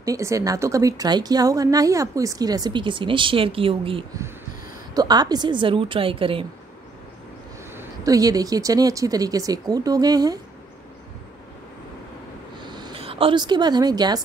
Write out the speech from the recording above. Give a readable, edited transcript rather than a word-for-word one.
इसे ना तो कभी ट्राई किया होगा, ना ही आपको इसकी रेसिपी किसी ने शेयर की होगी, तो आप इसे ज़रूर ट्राई करें। तो ये देखिए चने अच्छी तरीके से कोट हो गए हैं। और उसके बाद हमें गैस